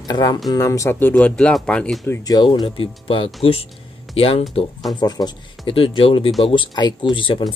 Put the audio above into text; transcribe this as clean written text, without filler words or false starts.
RAM 6128 itu jauh lebih bagus yang tuh kan force close, itu jauh lebih bagus iQOO Z7.